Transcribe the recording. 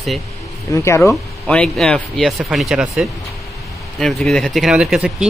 এমনকি আরও অনেক ইয়ে আছে, ফার্নিচার আছে। দেখাচ্ছি এখানে আমাদের কাছে কিং।